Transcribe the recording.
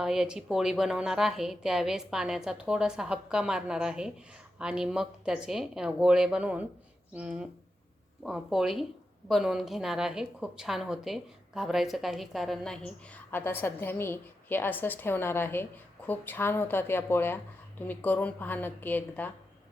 याची पोळी बनवणार आहे त्यावेळेस पाण्याचा थोडासा हपका मारणार आहे आणि मग त्याचे गोळे बनवून पोळी बनवून घेणार आहे. खूप छान होते, घाबरायचं काही कारण नाही. आता सध्या मी हे असंच ठेवणार आहे. खूप छान होतात या पोळ्या, तुम्ही करून पहा नक्की एकदा.